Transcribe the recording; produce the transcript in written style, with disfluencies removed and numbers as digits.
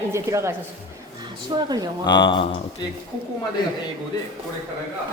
이제 들어가셔서 수학을 영어로. 아, 오케이. で、ここまでが英語で、これからが。